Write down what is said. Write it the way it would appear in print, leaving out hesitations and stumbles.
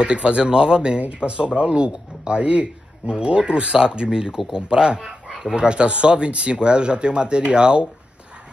Vou ter que fazer novamente para sobrar o lucro. Aí, no outro saco de milho que eu comprar, que eu vou gastar só R$ 25, eu já tenho material.